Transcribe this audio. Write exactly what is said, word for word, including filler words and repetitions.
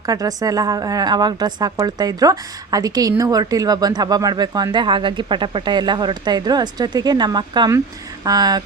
Dress ಎಲ್ಲ ಅವಾಗ dress ಹಾಕ್ಕೊಳ್ತಾಯಿದ್ರು. ಅದಕ್ಕೆ ಇನ್ನೂ ಹೊರಟಿಲ್ವ, ಬಂದು ಹಬ್ಬ ಮಾಡಬೇಕು ಅಂದೆ. ಹಾಗಾಗಿ ಪಟ ಪಟ ಎಲ್ಲ ಹೊರಡ್ತಾಯಿದ್ರು. ಅಷ್ಟೊತ್ತಿಗೆ ನಮ್ಮ ಅಕ್ಕ.